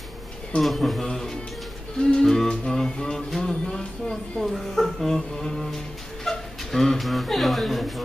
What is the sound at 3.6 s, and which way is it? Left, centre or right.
Music, centre.